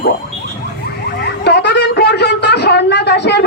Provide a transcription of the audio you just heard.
ততদিন পর্যন্ত স্বর্ণা দাসের।